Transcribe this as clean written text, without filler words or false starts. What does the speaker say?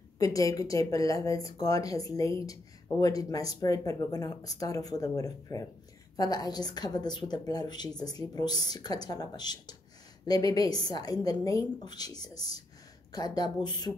Good day, beloveds. God has laid a word in my spirit, but we're going to start off with a word of prayer. Father, I just cover this with the blood of Jesus. In the name of Jesus.